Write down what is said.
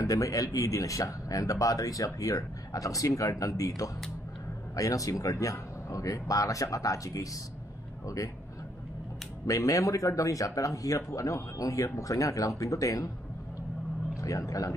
And then may LED na siya. And the battery is up here. At ang SIM card nandito. Ayan ang SIM card niya. Okay? Para siyang attache case. Okay? May memory card na rin siya, pero ang hirap buksan niya. Kailangan pindutin. Ayan, kailangan.